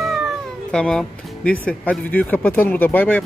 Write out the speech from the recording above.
Tamam. Neyse hadi videoyu kapatalım burada. Bay bay.